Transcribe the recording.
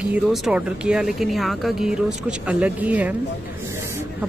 घी roast order किया, लेकिन यहाँ का घी रोस्ट कुछ अलग ही है।